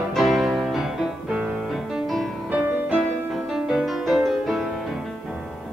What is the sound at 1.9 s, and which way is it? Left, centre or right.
Music, centre.